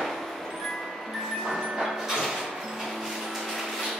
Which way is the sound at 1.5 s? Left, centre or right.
Centre.